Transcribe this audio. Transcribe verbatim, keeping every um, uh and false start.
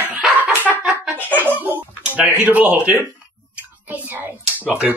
Tak jaký to bylo, holky? Kyselý. Taky.